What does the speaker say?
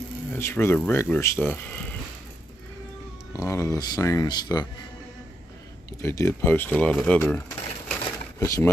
As for the regular stuff, a lot of the same stuff, but they did post a lot of other, put some